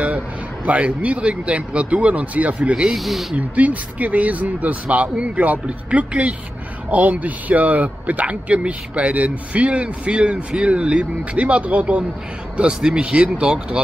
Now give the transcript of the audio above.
bei niedrigen Temperaturen und sehr viel Regen im Dienst gewesen. Das war unglaublich glücklich und ich bedanke mich bei den vielen, vielen, vielen lieben Klimatrotteln, dass die mich jeden Tag